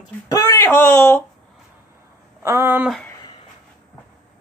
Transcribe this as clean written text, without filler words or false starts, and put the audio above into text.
Booty hole!